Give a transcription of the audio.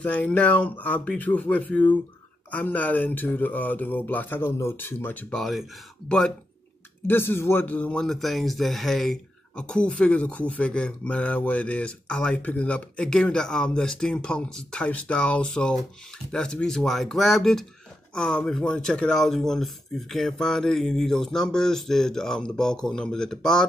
Thing. Now, I'll be truthful with you. I'm not into the Roblox. I don't know too much about it. But this is one of the things that, hey, a cool figure is a cool figure, no matter what it is. I like picking it up. It gave me the steampunk type style, so that's the reason why I grabbed it. If you want to check it out, if you can't find it, you need those numbers. There's the barcode numbers at the bottom.